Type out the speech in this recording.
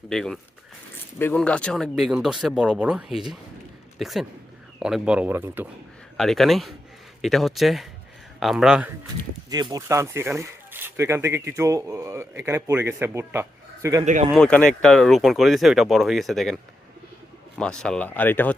বেগুন, বেগুন গাছে অনেক বেগুন ধরছে বড় বড়, এই যে দেখছেন অনেক বড় বড় কিন্তু। আর এখানে এটা হচ্ছে আমরা যে বুটটা আনছি এখানে, তো এখান থেকে কিছু এখানে পড়ে গেছে বুটটা, তো এখান থেকে আম্মু এখানে একটা রোপণ করে দিয়েছে, ওইটা বড় হয়ে গেছে দেখেন মাশাআল্লাহ। আর এটা হচ্ছে।